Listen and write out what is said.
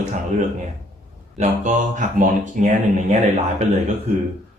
ทางเลือกเนี่ย แล้วก็หากมองในแง่หนึ่งในแง่ร้ายๆไปเลยก็คือ